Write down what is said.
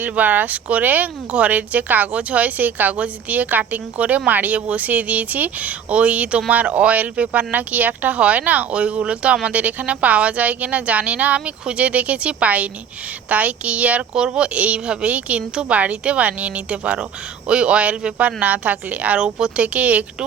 Brush করে ঘরের যে কাগজ হয় সেই কাগজ দিয়ে কাটিং করে মাড়িয়ে বসিয়ে দিয়েছি। ওই তোমার অয়েল পেপার না কি একটা হয় না, ওইগুলো তো আমাদের এখানে পাওয়া যায় কি না জানি না, আমি খুঁজে দেখেছি পাইনি। তাই কী আর করব, এইভাবেই কিন্তু বাড়িতে বানিয়ে নিতে পারো ওই অয়েল পেপার না থাকলে। আর ওপর থেকে একটু।